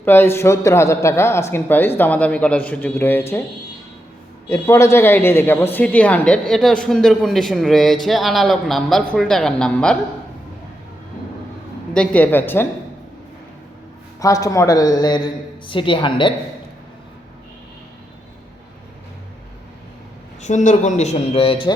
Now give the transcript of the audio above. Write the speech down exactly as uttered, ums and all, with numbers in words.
Price সত্তর হাজার টাকা আস্কিং প্রাইস, দামাদামি করার সুযোগ রয়েছে। এরপরে যে গাড়িটি দেখাবো সিটি হান্ড্রেড, এটা সুন্দর কন্ডিশন রয়েছে, আনালগ নাম্বার, ফুল টাকার নাম্বার, দেখতে পাচ্ছেন। ফার্স্ট মডেলের সিটি হান্ড্রেড, সুন্দর কন্ডিশন রয়েছে।